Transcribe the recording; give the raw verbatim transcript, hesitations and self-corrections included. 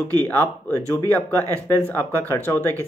कि आप जो भी आपका एक्सपेंस, आपका खर्चा होता है।